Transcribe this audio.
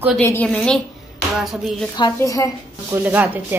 को दे दिया मैंने, बस अभी ये खाते हैं, को लगा देते हैं।